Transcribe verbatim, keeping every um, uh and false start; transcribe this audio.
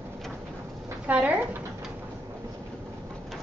Cutter.